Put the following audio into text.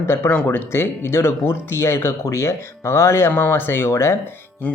தர்ப்பணம் கொடுத்து இதோட பூர்த்தியாக இருக்கக்கூடிய மகாலய அமாவாசையோட இந்த.